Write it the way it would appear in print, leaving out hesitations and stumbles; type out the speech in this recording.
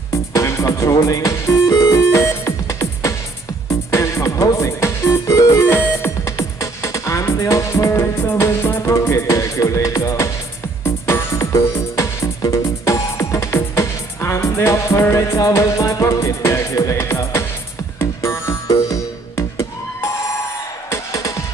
I'm controlling and composing. I'm the operator with my pocket calculator. I'm the operator with my pocket calculator.